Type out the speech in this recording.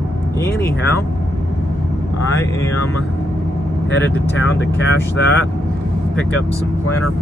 Anyhow, I am headed to town to cash that, pick up some planter